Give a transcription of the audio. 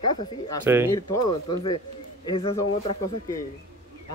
Casa, sí, asumir todo. Entonces, esas son otras cosas que.